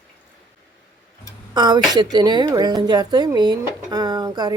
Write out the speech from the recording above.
ആവശ്യത്തിന് വെള്ളം ചേർത്ത് മീൻ കറി.